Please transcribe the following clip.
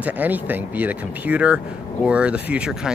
To anything, be it a computer or the future kinds.